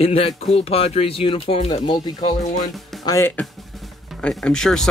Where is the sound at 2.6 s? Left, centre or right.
Centre.